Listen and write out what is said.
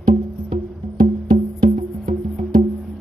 (no speech)